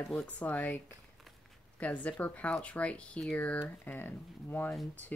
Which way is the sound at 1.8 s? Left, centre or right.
Centre.